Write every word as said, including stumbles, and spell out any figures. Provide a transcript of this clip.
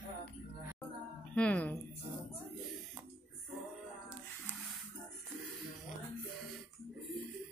Hmm.